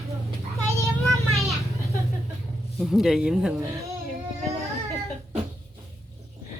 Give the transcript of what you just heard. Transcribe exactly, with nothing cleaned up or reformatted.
ใครยิ้มทำไมอ่ะ อย่ายิ้มทำไม ยิ้มไม่ได้